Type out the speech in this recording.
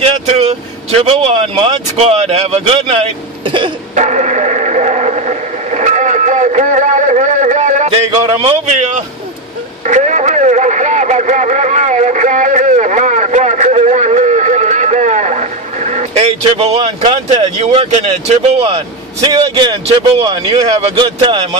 Get to 111 Mod Squad. Have a good night. They go to Mobile. Hey, 111, contact. You working at 111. See you again, 111. You have a good time.